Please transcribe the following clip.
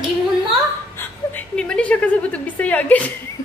Gimon mo? Hindi man siya kasabot og Bisaya gid.